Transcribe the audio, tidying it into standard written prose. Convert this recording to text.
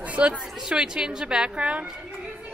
So should we change the background?